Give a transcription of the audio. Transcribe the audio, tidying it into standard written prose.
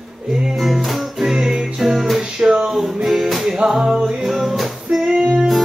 It would be to show me how you feel.